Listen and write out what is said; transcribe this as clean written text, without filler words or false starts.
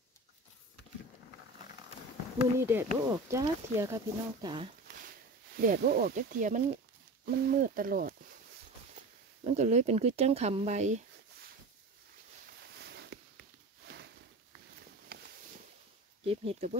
มื้อนี้แดดบ่ออกจักเทื่อค่ะพี่น้องจ๋า แดดบ่ออกจักเทื่อ มันมืดตลอด มันก็เลยเป็นคือจั่งค่ำไว เก็บเห็ดก็บ่